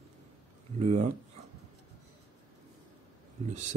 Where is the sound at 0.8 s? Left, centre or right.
Right.